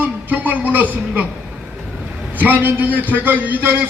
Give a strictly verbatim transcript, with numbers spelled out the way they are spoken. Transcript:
정말 몰랐습니다. 사 년 전에 제가 이 자리에